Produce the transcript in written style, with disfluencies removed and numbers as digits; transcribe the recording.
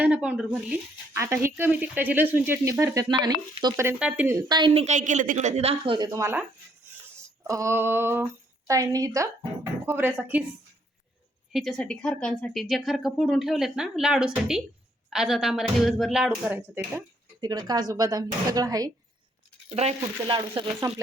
धना पावडर भरली. आता ही कमी तिखटाची लसूण चटणी भरतात ना, आणि तोपर्यंत ताईंनी काय केलं तिकडं ते दाखवते तुम्हाला. ताईंनी इथं खोबऱ्याचा खिस ह्याच्यासाठी, खरकांसाठी, ज्या खरका फोडून ठेवल्यात ना लाडूसाठी. आज आता आम्हाला दिवसभर लाडू करायचं. ते का तिकडं काजू बदाम हे सगळं आहे, ड्रायफ्रूटचं लाडू सगळं संपलं.